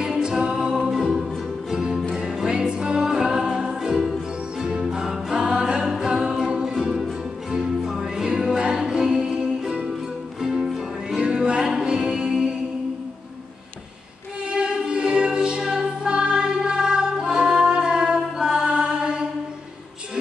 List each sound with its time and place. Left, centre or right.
0.0 s music: centre
5.0 s music: centre
6.0 s a capella: centre
6.7 s music: centre
14.5 s music: centre